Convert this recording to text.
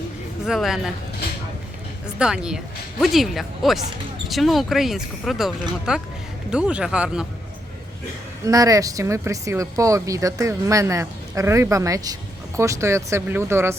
Зелене. Здання. Будівля. Ось. Вчимо українську, продовжуємо, так? Дуже гарно. Нарешті ми присіли пообідати. В мене риба меч. Коштує це блюдо.